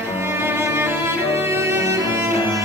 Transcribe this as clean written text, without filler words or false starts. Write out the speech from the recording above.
(no speech)